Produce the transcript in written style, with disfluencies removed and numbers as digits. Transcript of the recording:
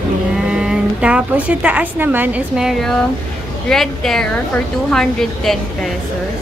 Ayan. Tapos sa taas naman is merong Red Terror for 210 pesos.